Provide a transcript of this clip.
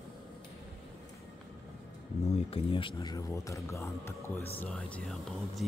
Ну и, конечно же, вот орган такой сзади, обалдеть.